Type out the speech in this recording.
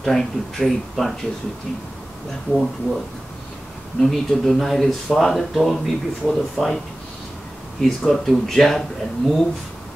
Trying to trade punches with him. That won't work. Nonito Donaire's father told me before the fight, he's got to jab and move.